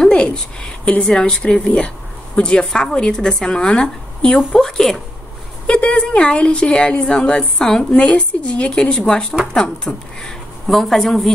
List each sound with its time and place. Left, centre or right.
0.0 s a woman's voice: centre
4.4 s speech: centre
5.7 s a woman's voice: centre